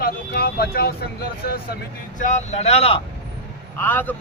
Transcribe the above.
तालुका बचाव संघर्ष समितीच्या लढ्याला आज.